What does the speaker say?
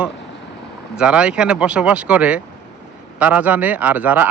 যারা এখানে বসবাস করে তারা জানে, আর যারা